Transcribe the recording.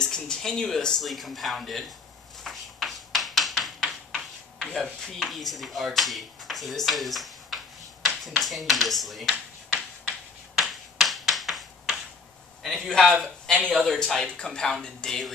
Continuously compounded, you have PE to the RT. So this is continuously. And if you have any other type compounded daily,